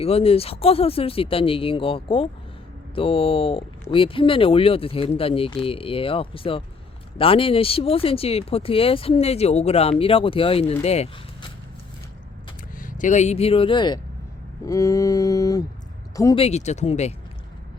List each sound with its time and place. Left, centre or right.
0.0 s speech: left
12.8 s speech: left; by 14.0 s centre
14.6 s mantra: centre
16.4 s speech: left